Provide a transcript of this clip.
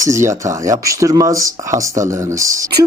Sizi yatağa yapıştırmaz hastalığınız. Tüm